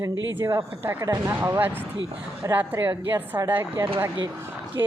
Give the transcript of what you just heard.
જંગલી જેવા ફટાકડાના અવાજથી રાત્રે 11, 11:30 વાગે કે.